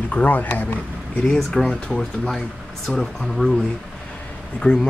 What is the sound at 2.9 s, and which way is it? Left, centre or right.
Speech, left.